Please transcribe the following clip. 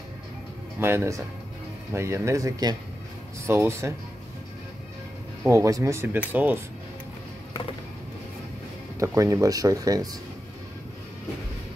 Майонеза. Майонезики, соусы. О, возьму себе соус. Такой небольшой Хайнц.